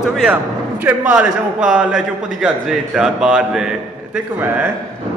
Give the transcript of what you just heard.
Via, non c'è male, siamo qua a leggere un po' di gazzetta al bar. E te com'è?